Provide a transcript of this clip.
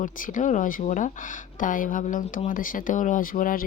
করছিল রসবড়া, তাই ভাবলাম তোমাদের সাথেও রসবড়ার।